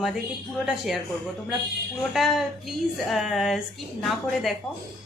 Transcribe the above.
তোমাদেরকে পুরোটা শেয়ার করব, তোমরা পুরোটা প্লিজ স্কিপ না করে দেখো।